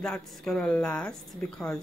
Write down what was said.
That's gonna last because